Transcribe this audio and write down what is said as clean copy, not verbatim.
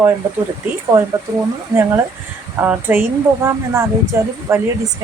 കോയമ്പത്തൂരെത്തി. കോയമ്പത്തൂരിൽ നിന്ന് ഞങ്ങൾ ട്രെയിൻ പോകാം എന്നാലോചിച്ചാലും വലിയ ഡിസ്റ്റൻസ്.